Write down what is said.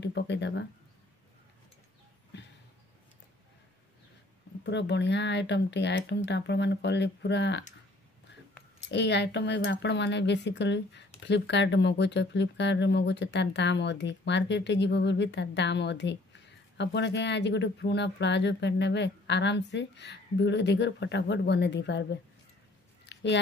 ପକେଇଦେବା। ପୁରା ବଢ଼ିଆ ଆଇଟମ୍ଟା ଆପଣମାନେ କଲେ ପୁରା। ଏଇ ଆଇଟମ୍ ଏବେ ଆପଣମାନେ ବେଶୀ କରି ଫ୍ଲିପକାର୍ଟରେ ମଗଉଛ, ଫ୍ଲିପକାର୍ଟରେ ମଗଉଛ, ତାର୍ ଦାମ୍ ଅଧିକ। ମାର୍କେଟରେ ଯିବ ବୋଲେ ବି ତାର୍ ଦାମ୍ ଅଧିକ। ଆପଣ କାଇଁ ଆଜି ଗୋଟେ ପୁରୁଣା ପ୍ଲାଜୋ ପ୍ୟାଣ୍ଟ ନେବେ, ଆରାମସେ ଭିଡ଼ିଓ ଦେଖିକରି ଫଟାଫଟ ବନେଇ ଦେଇପାରବେ। ଏଇ।